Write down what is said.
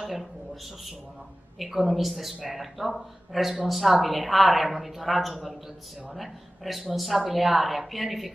Al corso sono economista esperto, responsabile area monitoraggio e valutazione, responsabile area pianificazione.